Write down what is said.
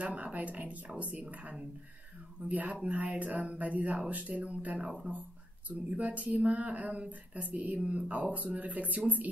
Zusammenarbeit eigentlich aussehen kann. Und wir hatten halt bei dieser Ausstellung dann auch noch so ein Überthema, dass wir eben auch so eine Reflexionsebene